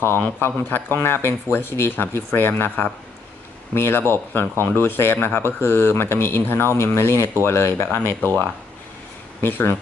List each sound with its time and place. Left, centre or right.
0.0 s speech: left
3.7 s speech: left